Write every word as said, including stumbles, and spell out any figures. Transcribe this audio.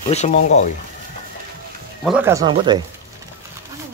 Wis semongko iki. Masa gak sambut eh?